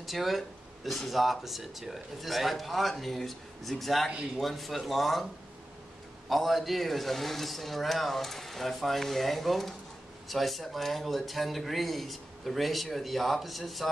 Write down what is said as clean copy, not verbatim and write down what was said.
To it, this is opposite to it. If this hypotenuse is exactly 1 foot long, all I do is I move this thing around and I find the angle. So I set my angle at 10 degrees. The ratio of the opposite side.